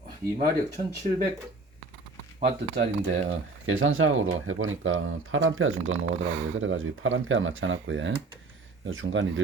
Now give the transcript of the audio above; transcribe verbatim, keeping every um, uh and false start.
이마력 천칠백 와트짜리인데 어, 계산상으로 해보니까 팔 암페어 정도 나오더라고요. 그래가지고 팔 암페어 맞춰놨고요. 중간에.